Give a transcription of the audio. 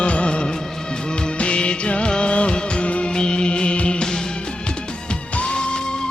ভুলে যাও তুমি।